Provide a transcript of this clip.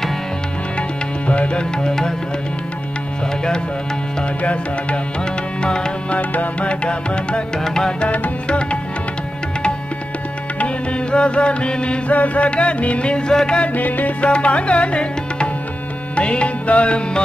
सा ग सा ग सा ग सा ग सा ग म म म ग म ग म द ग म द नि सा नि नि सा सा नि नि सा सा ग नि नि सा ग नि नि सा म ग नि नि द म।